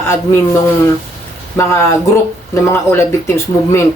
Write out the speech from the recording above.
Admin ng mga group ng mga OLA Victims Movement.